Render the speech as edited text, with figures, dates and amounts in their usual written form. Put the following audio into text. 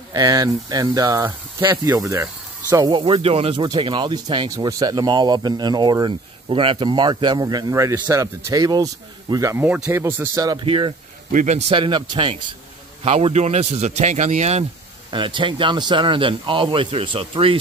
And Kathy over there. So what we're doing is we're taking all these tanks and we're setting them all up in order, and we're going to have to mark them. We're getting ready to set up the tables. We've got more tables to set up here. We've been setting up tanks. How we're doing this is a tank on the end and a tank down the center and then all the way through. So 3,